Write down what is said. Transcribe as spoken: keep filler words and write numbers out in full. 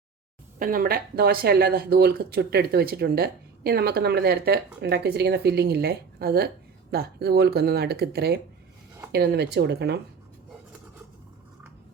അപ്പം നമ്മുടെ ദോശയെല്ലാം ഇതുപോലെ ചുട്ടെടുത്ത് വെച്ചിട്ടുണ്ട്. ഇനി നമുക്ക് നമ്മൾ നേരത്തെ ഉണ്ടാക്കി വെച്ചിരിക്കുന്ന ഫില്ലിംഗ് ഇല്ലേ, അത് ദാ ഇതുപോൽക്കൊന്ന് നടുക്ക് ഇത്രയും ഇങ്ങനെ ഒന്ന് വെച്ച് കൊടുക്കണം.